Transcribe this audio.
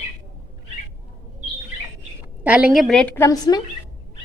डालेंगे bread crumbs में।